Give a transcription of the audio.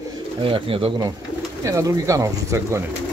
A jak nie dogram, nie, na drugi kanał wrzucę, jak gonię.